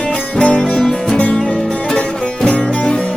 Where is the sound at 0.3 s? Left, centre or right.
Left.